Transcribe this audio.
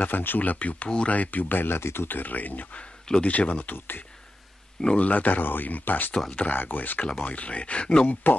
La fanciulla più pura e più bella di tutto il regno, lo dicevano tutti. Non la darò in pasto al drago, esclamò il re. Non posso.